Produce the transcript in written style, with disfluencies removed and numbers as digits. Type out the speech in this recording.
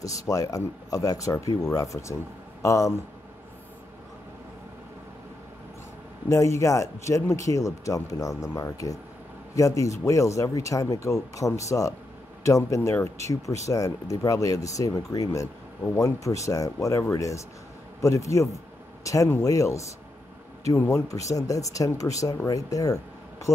The supply of XRP we're referencing. Now you got Jed McCaleb dumping on the market. You got these whales every time it pumps up, dumping their 2%. They probably have the same agreement, or 1%, whatever it is. But if you have 10 whales doing 1%, that's 10% right there.